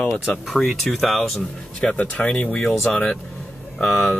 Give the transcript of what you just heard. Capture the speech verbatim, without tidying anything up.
It's a pre two thousand. It's got the tiny wheels on it. Uh,